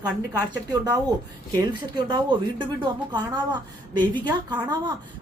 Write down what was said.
കണ്ണിന് കാഴ്ചശക്തി ഉണ്ടാവോ? കേൾവിശക്തി ഉണ്ടാവോ? വീണ്ടും വീണ്ടും അമ്മ കാണാവാ, ദേവിക കാണാവാ.